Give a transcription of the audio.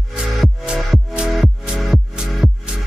(no speech)